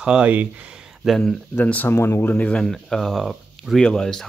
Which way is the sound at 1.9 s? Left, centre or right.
Left.